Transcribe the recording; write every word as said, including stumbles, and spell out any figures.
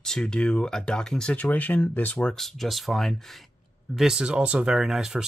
to do a docking situation, this works just fine. This is also very nice for